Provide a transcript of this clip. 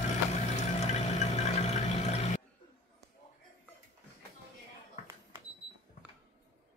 (no speech)